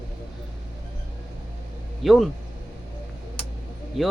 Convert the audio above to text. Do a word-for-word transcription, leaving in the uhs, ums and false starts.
Yun.